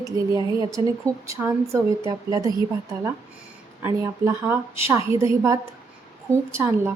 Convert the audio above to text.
घेतलेली आहे. याच्याने खूप छान चव येते आपल्या दही भाताला आणि आपला हा शाही दही भात खूप छान लागतो.